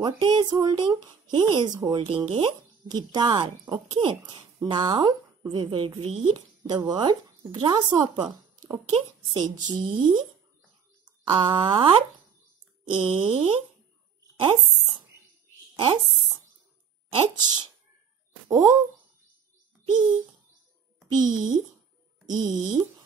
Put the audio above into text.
What he is holding? He is holding a guitar. Okay. Now we will read the word grasshopper. Okay. Say G R A S S H O P P E.